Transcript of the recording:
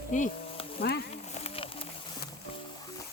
นี่ มา